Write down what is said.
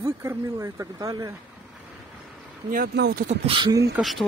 Выкормила и так далее. Ни одна вот эта пушинка, что